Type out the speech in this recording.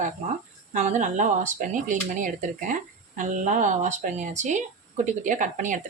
பார்க்கலாம். நான் வந்து நல்லா வாஷ் பண்ணி க்ளீன் பண்ணி எடுத்திருக்கேன். நல்லா வாஷ் பண்ணியாச்சு. குட்டி குட்டியாக கட் பண்ணி எடுத்துருக்கேன்.